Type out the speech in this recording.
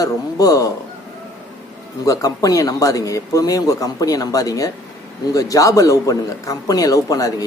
ரொம்ப உங்கள் கம்பெனியை நம்பாதீங்க. எப்போவுமே உங்கள் கம்பெனியை நம்பாதீங்க. உங்கள் ஜாபை லவ் பண்ணுங்க, கம்பெனியை லவ் பண்ணாதீங்க.